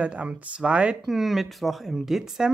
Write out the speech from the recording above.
Am zweiten Mittwoch im Dezember.